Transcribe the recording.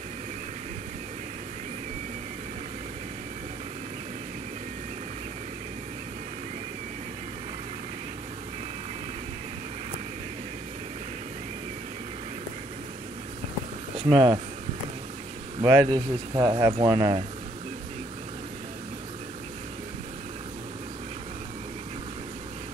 Smurf, why does this cat have one eye?